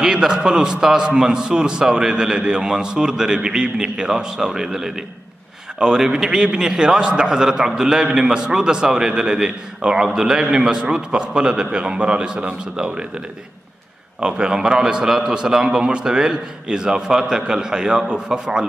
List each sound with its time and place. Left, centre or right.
0.0 s a man's voice: centre
14.2 s a man's voice: centre